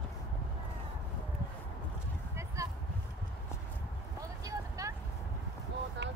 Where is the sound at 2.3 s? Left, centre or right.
Centre.